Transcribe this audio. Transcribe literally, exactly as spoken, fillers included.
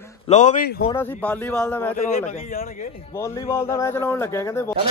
لو وی ہن اسیں والی بال دا میچ لاؤن لگے، والی بال دا میچ لاؤن لگے کہندے۔